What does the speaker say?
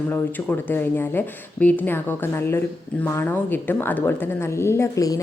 നമ്മൾ ഒഴിച്ചു കൊടുത്തു കഴിഞ്ഞാൽ വീട്ടിനകമൊക്കെ നല്ലൊരു മണവും കിട്ടും. അതുപോലെ തന്നെ നല്ല ക്ലീൻ.